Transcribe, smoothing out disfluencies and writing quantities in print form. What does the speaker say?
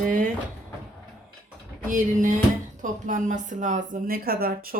Yerine toplanması lazım. Ne kadar çok.